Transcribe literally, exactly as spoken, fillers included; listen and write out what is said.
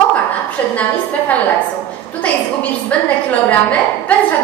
Kochana, przed nami strefa relaksu. Tutaj zgubisz zbędne kilogramy bez żadnego